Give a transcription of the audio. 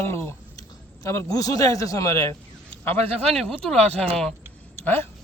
আবার ঘুষও দেখাইতেছে আমারে, আবার যে পানি বোতল আছে না, হ্যাঁ।